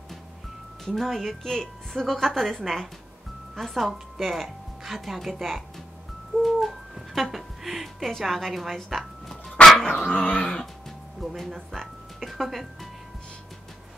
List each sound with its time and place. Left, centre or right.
0.8 s a woman's voice: centre
6.4 s a sound: centre
8.2 s speech: centre
9.8 s dog: left
11.1 s speech: centre